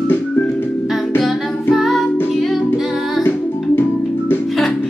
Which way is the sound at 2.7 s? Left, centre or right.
Centre.